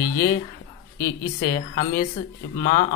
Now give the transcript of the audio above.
ये इसे हमेशा माँ।